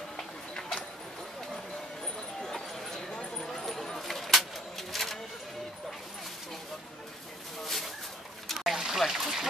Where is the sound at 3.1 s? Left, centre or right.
Centre.